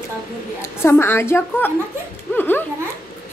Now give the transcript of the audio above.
Tabur di atas. Sama aja kok. Enak ya? Ya kan?